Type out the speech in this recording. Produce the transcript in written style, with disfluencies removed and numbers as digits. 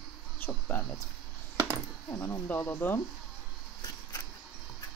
Çok vermedim. Hemen onu da alalım.